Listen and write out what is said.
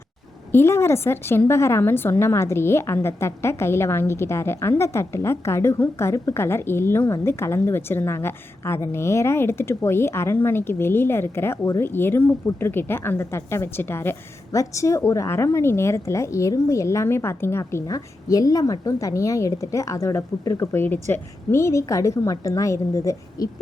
இளவரசர் செண்பகராமன் சொன்ன மாதிரியே அந்த தட்டை கையில் வாங்கிக்கிட்டாரு. அந்த தட்டில் கடுகும் கருப்பு கலர் எள்ளும் வந்து கலந்து வச்சுருந்தாங்க. அதை நேராக எடுத்துகிட்டு போய் அரண்மனைக்கு வெளியில் இருக்கிற ஒரு எறும்பு புற்றுக்கிட்ட அந்த தட்டை வச்சுட்டாரு. வச்சு ஒரு அரை மணி நேரத்தில் எறும்பு எல்லாமே பார்த்திங்க அப்படின்னா எள்ளை மட்டும் தனியாக எடுத்துகிட்டு அதோட புற்றுக்கு போயிடுச்சு. மீதி கடுகு மட்டும்தான் இருந்தது. இப்போ.